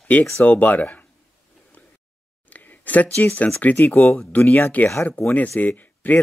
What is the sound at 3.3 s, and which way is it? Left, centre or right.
Speech, left.